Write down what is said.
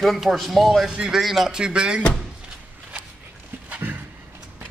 Looking for a small SUV, not too big.